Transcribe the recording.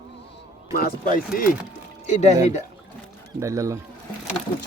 মাছ পাইছি, এটা এটা। ডাইলাম।